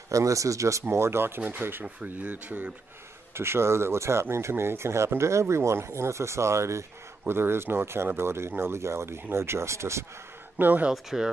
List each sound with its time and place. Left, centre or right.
0.1 s speech: right
0.8 s speech: right
3.3 s speech: right
10.6 s speech: right
10.9 s speech: centre